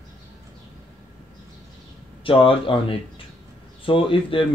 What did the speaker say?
charge on it. So if there